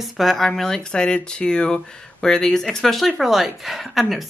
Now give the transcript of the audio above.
But I'm really excited to wear these, especially for like, I don't know,